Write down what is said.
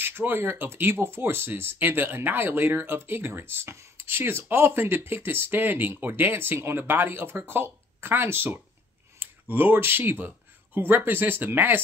Destroyer of evil forces and the annihilator of ignorance. She is often depicted standing or dancing on the body of her consort, Lord Shiva, who represents the mass.